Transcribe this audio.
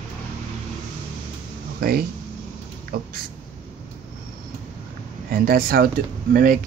Okay, oops. And that's how to make